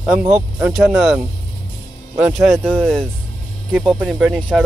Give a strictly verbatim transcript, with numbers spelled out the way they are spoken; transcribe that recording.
I'm hope I'm trying to. What I'm trying to do is keep opening Burning Shadow.